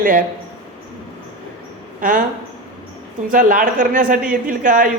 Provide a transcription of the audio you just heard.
आहेत. हां, तुमचा लाड करण्यासाठी येतील का?